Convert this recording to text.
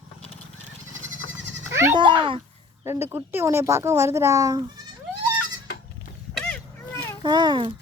இந்தா ரெண்டு குட்டி உன்னைய பார்க்க வருதுடா. ஆ.